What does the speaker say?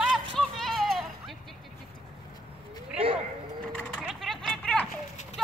Супер! Тихо, тихо, тихо, тихо. Вперед, вперед, вперед, вперед, вперед!